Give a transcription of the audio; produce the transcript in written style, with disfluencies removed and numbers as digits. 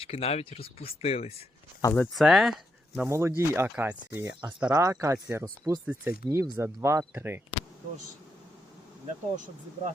Навіть розпустились. Але це на молодій акації, а стара акація розпуститься днів за 2-3. Тож, для того, щоб зібрати